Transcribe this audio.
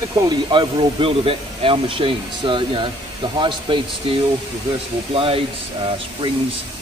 The quality overall build of our machines. So, you know, the high-speed steel, reversible blades, springs.